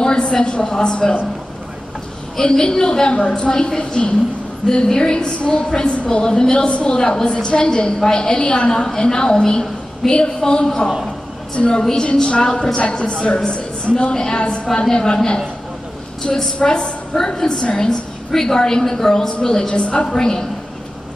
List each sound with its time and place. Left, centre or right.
0.0 s a woman's voice: left
2.3 s a woman's voice: centre
6.5 s a woman's voice: left
11.8 s a woman's voice: centre; by 14.1 s left
14.1 s a woman's voice: centre
16.2 s a woman's voice: centre
19.8 s a woman's voice: left
20.2 s a woman's voice: centre